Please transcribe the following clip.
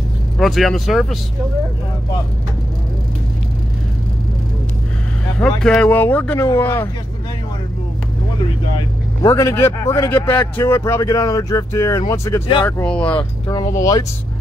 What's he on the surface? Still there? Okay, well we're gonna No wonder he died. We're gonna get back to it. Probably get on another drift here, and once it gets dark, we'll turn on all the lights.